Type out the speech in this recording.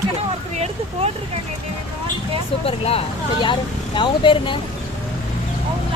ஒருத்தர் எடுத்து போட்டிருக்காங்க இந்த மாதிரி. சூப்பருங்களா? சரி, யாரு அவங்க பேர் என்ன?